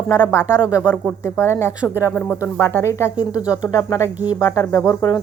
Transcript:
আপনারা বাটারও ব্যবহার করতে পারেন, 100 গ্রামের মতন বাটার। এটা কিন্তু যতটা আপনারা ঘি বাটার ব্যবহার করবেন।